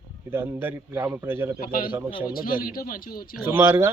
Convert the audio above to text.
ఇది అందరి గ్రామ ప్రజల పెద్దల సమక్షంలో జరిగింది. సుమారుగా.